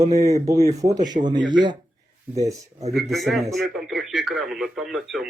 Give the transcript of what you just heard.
Вони були і фото, що вони є десь, а від ДСНС. Вони там трохи окремо, там на цьому.